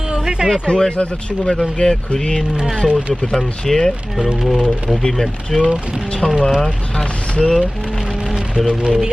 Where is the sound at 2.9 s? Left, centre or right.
Right.